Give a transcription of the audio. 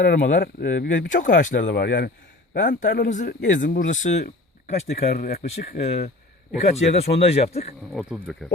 Sararmalar birçok ağaçlarda var. Yani ben tarlanızı gezdim. Burası kaç dekar yaklaşık? Birkaç yerde sondaj yaptık. 30 dekar.